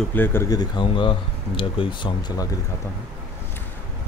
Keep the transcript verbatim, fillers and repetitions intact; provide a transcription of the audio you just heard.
Play करके दिखाऊंगा या कोई सॉन्ग चला के दिखाता हूँ।